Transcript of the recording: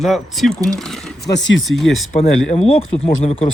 На цівці є панелі M-Lock, тут можна використовувати.